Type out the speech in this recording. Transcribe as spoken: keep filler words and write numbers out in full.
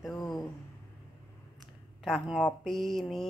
Tuh. Udah ngopi ini.